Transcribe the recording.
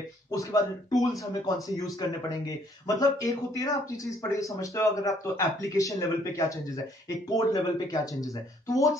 उसके बाद टूल्स हमें कौन से यूज करने पड़ेंगे। मतलब एक होती है ना, आप चीज पढ़े समझते हो अगर आप, तो एप्लीकेशन लेवल पे क्या चेंजेस है, एक कोड लेवल पे क्या चेंजेस है, तो वो।